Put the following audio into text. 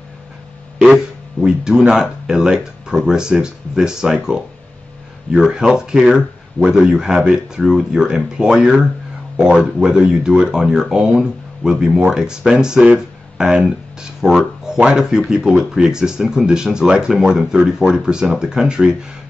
If we do not elect progressives this cycle, your health care, whether you have it through your employer or whether you do it on your own, will be more expensive. And for quite a few people with pre-existing conditions, likely more than 30-40% of the country,